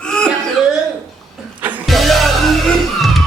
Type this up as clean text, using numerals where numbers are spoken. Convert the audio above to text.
อย่าพึ่ง